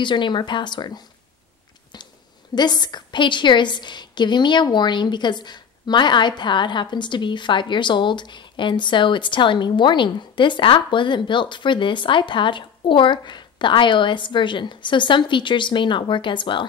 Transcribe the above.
Username or password. This page here is giving me a warning because my iPad happens to be 5 years old, and so it's telling me, warning, this app wasn't built for this iPad or the iOS version, so some features may not work as well.